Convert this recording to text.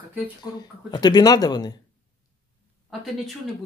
Ти ці коробки хоч. А тобі надо вони? А ти нічого не будеш?